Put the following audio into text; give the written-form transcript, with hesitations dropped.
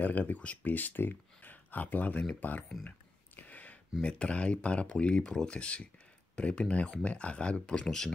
Έργα δίχως πίστη απλά δεν υπάρχουν. Μετράει πάρα πολύ η πρόθεση. Πρέπει να έχουμε αγάπη προς τον